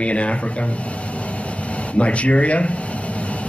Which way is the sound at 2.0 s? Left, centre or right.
Left.